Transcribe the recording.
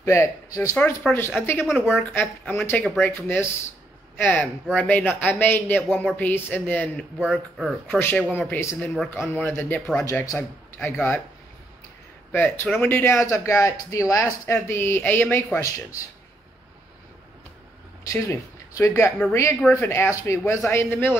But so as far as the projects, I think I'm going to work. I'm going to take a break from this, where I may knit one more piece and then work, or crochet one more piece and then work on one of the knit projects I got. But so what I'm going to do now is I've got the last of the AMA questions. Excuse me. So we've got Maria Griffin asked me, was I in the military?